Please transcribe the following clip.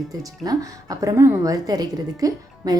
எடுத்து வச்சுக்கலாம். அப்புறமா நம்ம வறுத்து அரைக்கிறதுக்கு.